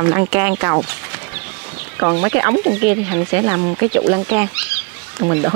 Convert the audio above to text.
Lan can cầu. Còn mấy cái ống trong kia thì Hạnh sẽ làm cái trụ lan can. Mình đổ.